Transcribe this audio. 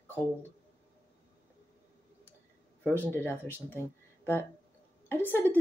Cold, frozen to death or something. But I decided to